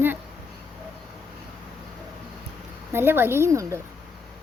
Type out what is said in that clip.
നല്ല വലിയുന്നുണ്ട്.